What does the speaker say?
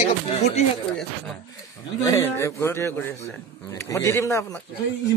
ফূৰ্তিহে কৰি আছে, ফূৰ্তিহে কৰি আছে। মই দি দিম না আপোনাক।